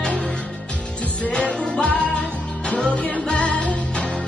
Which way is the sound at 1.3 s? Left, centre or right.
Left.